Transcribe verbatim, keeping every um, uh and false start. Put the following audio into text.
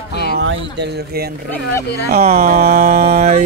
Ay, del Henry. Ay.